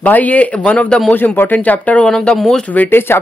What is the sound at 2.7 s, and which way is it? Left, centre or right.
Speech, left.